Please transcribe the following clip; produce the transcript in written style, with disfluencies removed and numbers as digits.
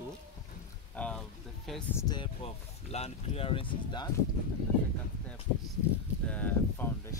The first step of land clearance is done, and the second step is the foundation.